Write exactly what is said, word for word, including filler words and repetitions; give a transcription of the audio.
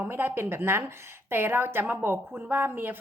ไม่ได้เป็นแบบนั้น แต่เราจะมาบอกคุณว่าเมีย